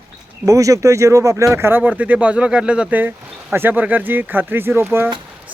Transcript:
बघू शकतोय, जे रोप आपल्याला खराब वाटते ते बाजूला काढलं जाते. अशा प्रकारची खात्रीची रोपं.